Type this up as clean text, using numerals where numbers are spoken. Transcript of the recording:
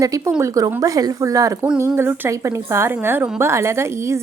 இந்த டிப் உங்களுக்கு ரொம்ப ஹெல்ப்ஃபுல்லாக இருக்கும். நீங்களும் ட்ரை பண்ணி பாருங்கள். ரொம்ப அழகாக ஈஸி.